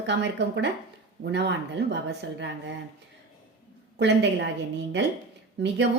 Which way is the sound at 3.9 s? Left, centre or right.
Right.